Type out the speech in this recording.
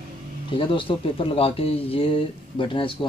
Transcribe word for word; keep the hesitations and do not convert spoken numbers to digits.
ठीक है दोस्तों, पेपर लगा के ये बटन है, इसको।